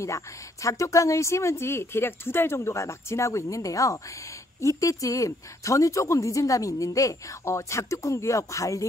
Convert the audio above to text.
작두콩을 심은 지 대략 2달 정도가 막 지나고 있는데요. 이때쯤 저는 조금 늦은 감이 있는데 작두콩도요 관리.